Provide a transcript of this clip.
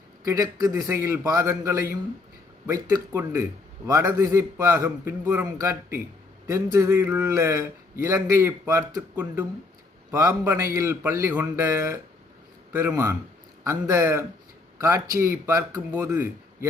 கிழக்கு திசையில் பாதங்களையும் வைத்துக்கொண்டு வடதிசைப்பாகம் பின்புறம் காட்டி தென் திசையிலுள்ள இலங்கையை பார்த்து கொண்டும் பாம்பனையில் பள்ளி கொண்ட பெருமான். அந்த காட்சியை பார்க்கும்போது.